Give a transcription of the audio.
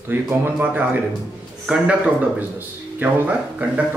तो ये कॉमन बात है। आगे देखो, conduct of the business, क्या बोल रहा है? कंडक्ट।